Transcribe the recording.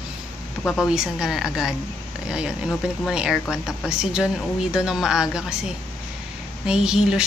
Pagpapawisan ka na agad. Kaya yun, inopen ko muna yung aircon. Tapos si John uwi daw ng maaga kasi nahihilo.